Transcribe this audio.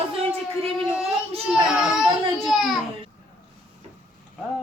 Az önce kremini unutmuşum ben, ondan acıtmış.